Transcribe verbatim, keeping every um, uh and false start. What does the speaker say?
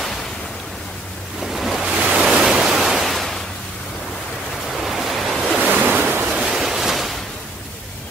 (no speech)